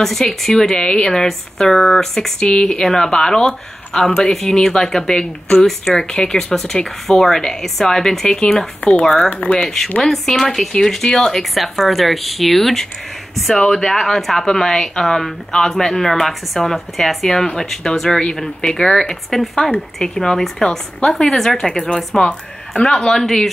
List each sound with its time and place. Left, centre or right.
0.0 s a woman's voice: centre
11.5 s speech: centre
13.6 s a woman's voice: centre